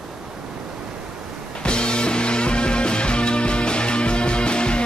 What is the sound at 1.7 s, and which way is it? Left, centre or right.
Music, left.